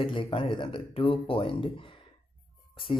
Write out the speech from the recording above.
സൈഡിലേക്കാണ് എഴുതേണ്ടത്. 2.